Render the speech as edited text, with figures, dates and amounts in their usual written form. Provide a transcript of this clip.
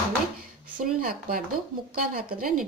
ಹಾಕ್ಕೊಳ್ಳಿ. ಫುಲ್ ಹಾಕಬಾರ್ದು, ಮುಕ್ಕಾಲು ಹಾಕಿದ್ರೆ.